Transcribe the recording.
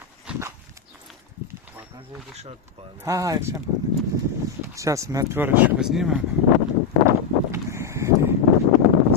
Показывайте, що отпали. Ага, і все. Сейчас ми отверточку знімемо.